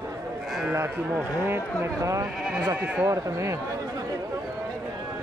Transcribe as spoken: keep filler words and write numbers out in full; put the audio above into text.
Olha lá aqui o movimento, como é que tá. Vamos aqui fora também, ó.